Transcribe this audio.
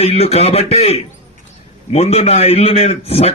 ఇల్లు కాబట్టి ముందు నా ఇల్లు నేను.